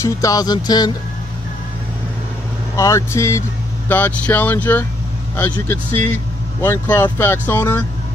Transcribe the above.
2010 RT Dodge Challenger. As you can see, one Carfax owner.